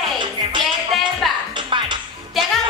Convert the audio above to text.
6, 7, va. Te agarro.